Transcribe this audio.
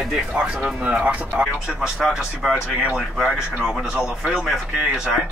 Dicht achter een op zit, maar straks als die buitenring helemaal in gebruik is genomen, dan zal er veel meer verkeer hier zijn.